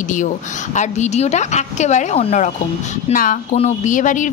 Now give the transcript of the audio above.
Video. আর ভিডিওটা একেবারে অন্যরকম না, কোনো বিয়েবাড়ির।